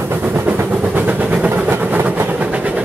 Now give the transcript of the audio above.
(no speech)